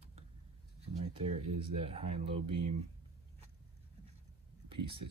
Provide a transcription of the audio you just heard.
And right there is that high and low beam piece that